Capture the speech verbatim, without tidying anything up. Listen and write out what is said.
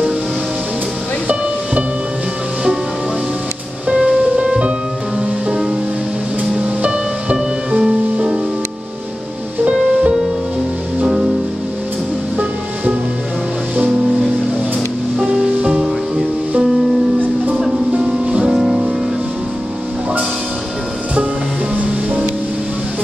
(no speech)